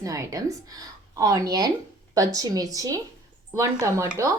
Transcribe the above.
Items: onion, పచ్చిమిర్చి, 1 tomato.